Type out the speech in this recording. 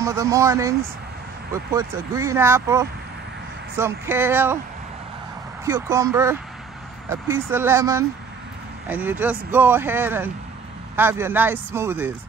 Of the mornings, we put a green apple, some kale, cucumber, a piece of lemon, and you just go ahead and have your nice smoothies.